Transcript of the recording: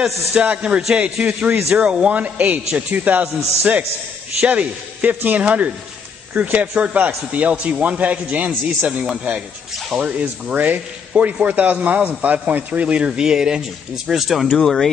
This is stock number J2301H, a 2006 Chevy 1500 crew cab short box with the LT1 package and Z71 package. Color is gray, 44,000 miles and 5.3 liter V8 engine. These Bridgestone Dueler.